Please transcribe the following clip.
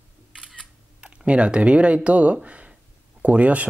Mira, te vibra y todo. Curioso.